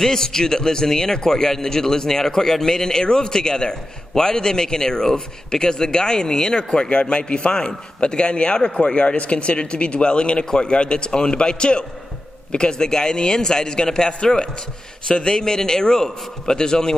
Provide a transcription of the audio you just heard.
This Jew that lives in the inner courtyard and the Jew that lives in the outer courtyard made an Eiruv together. Why did they make an Eiruv? Because the guy in the inner courtyard might be fine, but the guy in the outer courtyard is considered to be dwelling in a courtyard that's owned by two, because the guy in the inside is going to pass through it. So they made an Eiruv, but there's only